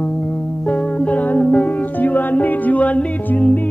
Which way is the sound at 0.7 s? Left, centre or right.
Centre.